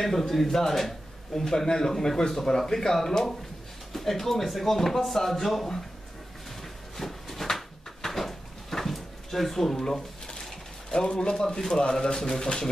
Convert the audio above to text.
Sempre utilizzare un pennello come questo per applicarlo, e come secondo passaggio c'è il suo rullo. È un rullo particolare, adesso vi faccio